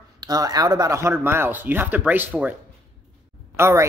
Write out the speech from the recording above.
Out about 100 miles. You have to brace for it. All right.